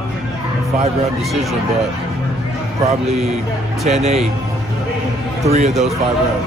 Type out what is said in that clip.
5-round decision, but probably 10-8, 3 of those 5 rounds.